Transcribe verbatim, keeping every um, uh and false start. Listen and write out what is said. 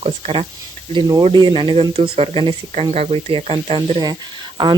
ಗೋಸ್ಕರ ಇಲ್ಲಿ ನೋಡಿ ನನಗಂತೂ ಸ್ವರ್ಗನೇ ಸಿಕ್ಕಂಗಾಗೋಯ್ತು. ಯಾಕಂತ ಅಂದರೆ.